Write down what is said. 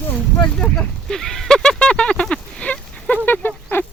ઉપર.